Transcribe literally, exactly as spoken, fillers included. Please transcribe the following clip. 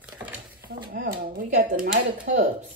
Oh, wow. We got the Knight of Cups.